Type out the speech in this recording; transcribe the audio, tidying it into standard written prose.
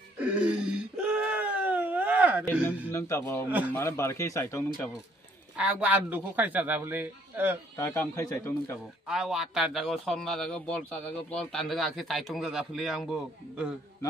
Nwng tabuk mane bar khe chai tong nwng tabuk? Ang bo ang dukhu khai cha bole. Ta kam khai chai tong nwng tabuk? A wata jago, sonna jago, bol cha jago, bol tan jago, akhe chai tong ja phule ang bo.